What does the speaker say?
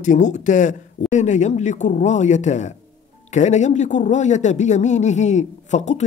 مؤتة، وكان يملك الراية بيمينه فقطع.